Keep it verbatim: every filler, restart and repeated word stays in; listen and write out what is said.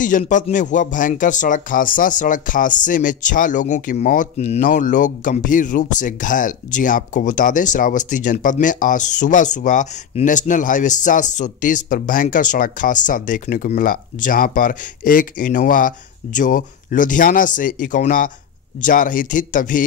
जनपद में हुआ भयंकर सड़क हादसा। सड़क हादसे में छह लोगों की मौत, नौ लोग गंभीर रूप से घायल। जी आपको बता दें, श्रावस्ती जनपद में आज सुबह सुबह नेशनल हाईवे सात सौ तीस पर भयंकर सड़क हादसा देखने को मिला, जहां पर एक इनोवा जो लुधियाना से इकौना जा रही थी, तभी।